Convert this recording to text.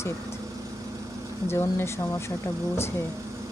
যে অন্যের সমস্যাটা বুঝে।